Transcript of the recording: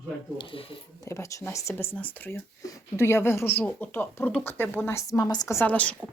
Та я бачу, Настя без настрою. Йду я вигружу ото продукти, бо Настя, мама сказала, що